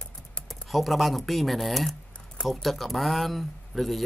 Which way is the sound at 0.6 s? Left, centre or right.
Centre.